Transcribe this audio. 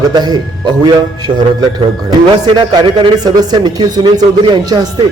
आहे. पाहूया शहरातल्या ठळक घडामोडी. युवा सेना कार्यकारिणी सदस्य निखिल सुनील चौधरी यांच्या हस्ते.